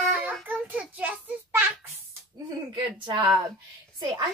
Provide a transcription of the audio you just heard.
Welcome to Jess's Box. Good job. Say, I'm